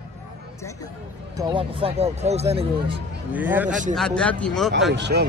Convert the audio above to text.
Damn. So I walk the fuck up close, that nigga was. Yeah, I dapped him up. I was shoving.